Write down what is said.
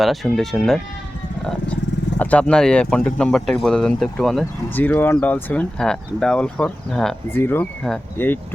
সুন্দর সুন্দর। আচ্ছা আচ্ছা, আপনার কন্ট্যাক্ট নাম্বারটা বলে দেন তো একটু আমাদের। 0177 44 0 8।